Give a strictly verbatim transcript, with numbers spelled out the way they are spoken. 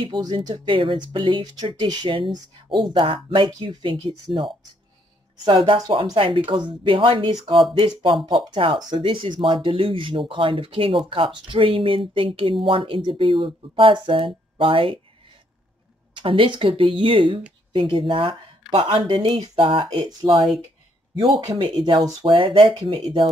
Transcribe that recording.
People's interference, belief, traditions, all that make you think it's not. So that's what I'm saying, because behind this card, this one popped out. So this is my delusional kind of King of Cups, dreaming, thinking, wanting to be with the person, right? And this could be you thinking that, but underneath that, it's like you're committed elsewhere, they're committed elsewhere.